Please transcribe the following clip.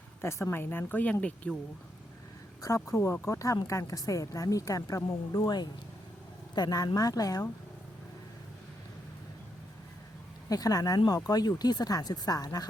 แต่สมัยนั้นก็ยังเด็กอยู่ ครอบครัวก็ทำการเกษตรและมีการประมงด้วย แต่นานมากแล้ว ในขณะนั้นหมอก็อยู่ที่สถานศึกษานะคะ